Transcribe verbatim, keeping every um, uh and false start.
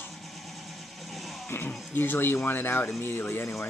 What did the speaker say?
Usually you want it out immediately anyway.